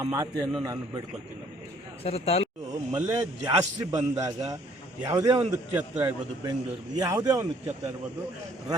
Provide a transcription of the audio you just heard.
ಮಾತೆಯನ್ನು ನಾನು ಬೇಡ್ಕೊಳ್ತೀನಿ. ಸರ್, ಮಳೆ ಜಾಸ್ತಿ ಬಂದಾಗ ಯಾವುದೇ ಒಂದು ಕ್ಷೇತ್ರ ಇರ್ಬೋದು, ಬೆಂಗಳೂರು ಯಾವುದೇ ಒಂದು ಕ್ಷೇತ್ರ ಇರ್ಬೋದು.